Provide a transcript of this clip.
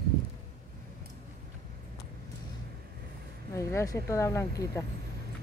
La iglesia toda blanquita.